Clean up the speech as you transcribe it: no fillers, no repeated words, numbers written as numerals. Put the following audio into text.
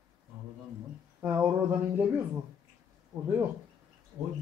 Aurora'dan mı? Ha, Aurora'dan indirebiliyoruz mu? Orada yok. O.